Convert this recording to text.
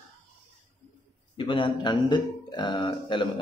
ഇപ്പോൾ ഞാൻ രണ്ട്.